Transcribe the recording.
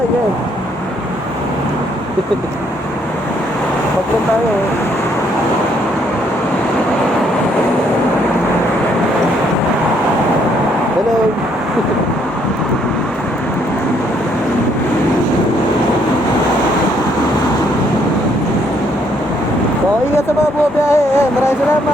Ayan. Paglan tayo. Hello. So, ingat sa mga bumabiyahe. Ayan, maraming salamat.